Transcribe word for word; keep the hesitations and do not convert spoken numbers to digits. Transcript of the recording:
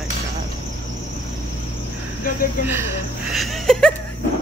No, they're gonna.